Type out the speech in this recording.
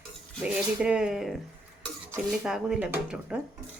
ಬೇಯದಿದ್ದರೆ ತಿನ್ನಲಿಕ್ಕೆ ಆಗೋದಿಲ್ಲ ಬೀಟ್ರೂಟ್.